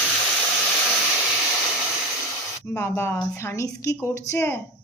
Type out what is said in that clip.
বাবা, সানিস কি করছে?